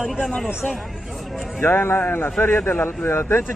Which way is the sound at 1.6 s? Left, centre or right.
Left.